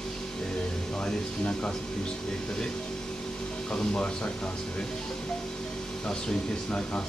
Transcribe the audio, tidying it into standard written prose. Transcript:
Aile riskinden kastettiğimiz şey tabii kalın bağırsak kanseri, gastrointestinal kanser.